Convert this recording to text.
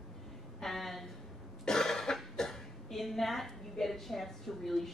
And in that, you get a chance to really